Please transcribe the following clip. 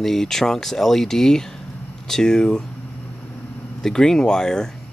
The trunk's LED to the green wire.